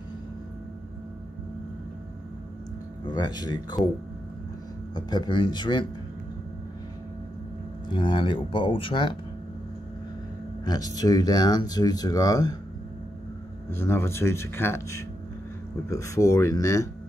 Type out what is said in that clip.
We've actually caught a peppermint shrimp in our little bottle trap. That's two down, two to go. There's another two to catch. We put four in there.